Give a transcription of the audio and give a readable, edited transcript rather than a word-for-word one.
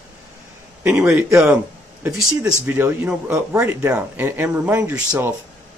Anyway, if you see this video, you know, write it down and remind yourself.